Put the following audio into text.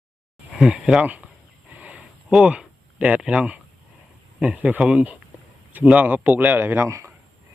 พี่น้อง โอ้ แดดพี่น้อง นี่คือเขา ซุมน้องเขาปลูกแล้วแหละพี่น้อง